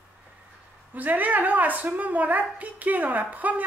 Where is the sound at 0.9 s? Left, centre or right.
Right.